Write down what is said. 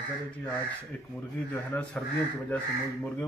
जी आज एक मुर्गी जो है ना सर्दियों की वजह से मुर्गियों।